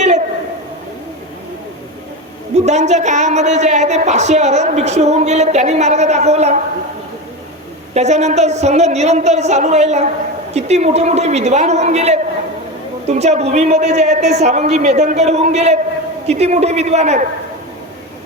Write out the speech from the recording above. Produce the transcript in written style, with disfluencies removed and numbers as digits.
गेलेत. बुद्धांच्या काळामध्ये जे आहे ते 500 अरहत भिक्षू होऊन गेले, त्यांनी मार्ग दाखवला. त्याच्यानंतर संघ निरंतर चालू राहिला. किती मोठे मोठे विद्वान होऊन गेलेत. तुमच्या भूमीमध्ये जे आहे ते सावंगी मेधंकर होऊन गेलेत. किती मोठे विद्वान आहेत.